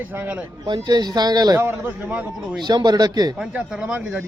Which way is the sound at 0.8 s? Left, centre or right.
Right.